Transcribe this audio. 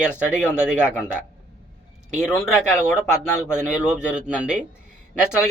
స్టడీగా ఉంది. అది కాకుండా ఈ రెండు రకాలు కూడా 14-15 వేలు లోపు జరుగుతుందండి. నెక్స్ట్ అలాగే.